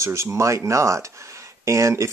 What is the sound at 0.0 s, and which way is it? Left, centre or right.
Speech, right.